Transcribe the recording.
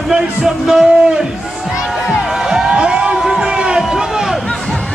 Make some noise! Come on!